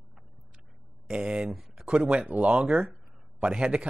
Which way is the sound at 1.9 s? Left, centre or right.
Right.